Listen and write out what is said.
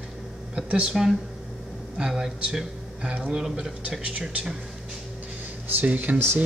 But this one, I like to add a little bit of texture to. So you can see